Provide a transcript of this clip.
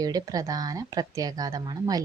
പ്രധാന പ്രത്യാഘാതമാണ്.